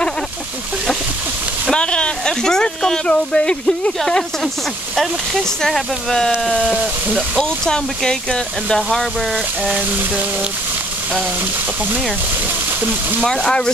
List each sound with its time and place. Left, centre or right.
1.7 s speech: centre
4.9 s speech: centre
9.8 s a sound: right
13.2 s speech: centre